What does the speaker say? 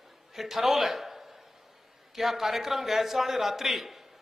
हे ठरवलंय की हा कार्यक्रम घ्यायचा आणि रात्री.